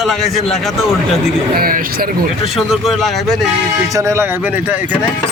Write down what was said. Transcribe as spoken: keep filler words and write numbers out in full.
লাগাইছেন, লেখা তো উল্টা দিকে। হ্যাঁ, স্টার গোল্ড। এটা সুন্দর করে লাগাইবেন, এই পিছনে লাগাইবেন এটা এখানে।